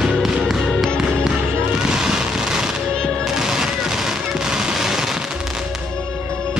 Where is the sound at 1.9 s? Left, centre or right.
Centre.